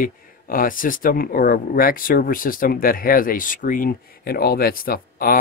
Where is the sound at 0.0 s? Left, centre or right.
Left.